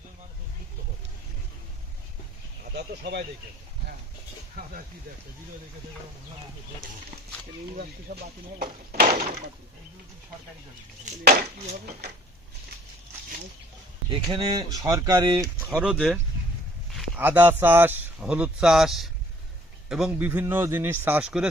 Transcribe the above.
আদা তো সবাই দেখেছে। আদা কি দেখছে, ভিডিও দেখেছে। এখানে সরকারি খরচে আদা চাষ, হলুদ চাষ এবং বিভিন্ন জিনিস চাষ করে।